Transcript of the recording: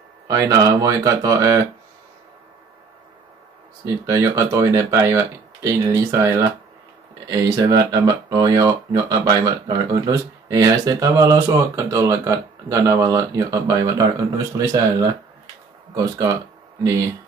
Aina voi katsoa sitten joka toinen päivä lisäillä. Ei se välttämättä ole jo joka päivä tarkoitus. Eihän se tavallaan olekaan tuolla kanavalla joka päivä tarkoitus lisäillä, koska niin.